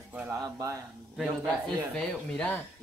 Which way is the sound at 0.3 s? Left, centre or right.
Right.